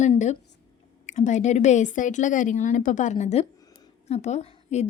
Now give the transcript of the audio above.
ഉണ്ട്. അപ്പോൾ അതിന്റെ ഒരു ബേസായിട്ടുള്ള കാര്യങ്ങളാണ് ഇപ്പോൾ പറഞ്ഞത്. അപ്പോൾ ഇത്.